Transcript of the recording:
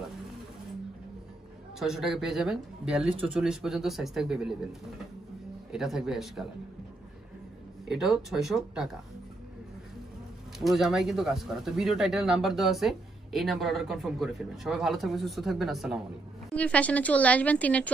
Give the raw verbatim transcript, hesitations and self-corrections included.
ছয়শো টাকা পেয়ে যাবেন, বিয়াল্লিশ চৌচল্লিশ পর্যন্ত সাইজ থাকবে অ্যাভেলেবেল। এটা থাকবে অ্যাশ কালার, এটাও ছয়শো টাকা। পুরো জামাই কিন্তু কাজ করা। তো video title number দেওয়া আছে, এই number order confirm করে ফেলবেন। সবাই ভালো থাকবেন, সুস্থ থাকবেন। আসসালামু আলাইকুম। ফ্যাশনে চলে আসবেন তিনের।